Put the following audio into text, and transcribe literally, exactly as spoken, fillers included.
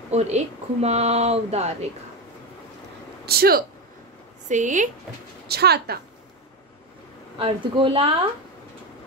और एक घुमावदार रेखा। छ से छाता, अर्धगोला।